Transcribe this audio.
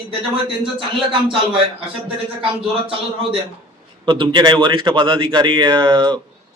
त्याच्यामुळे त्यांचं चांगलं काम चालू आहे. अशा तऱ्हेचं काम जोरात चालू राहू द्या. पण तुमचे काही वरिष्ठ पदाधिकारी.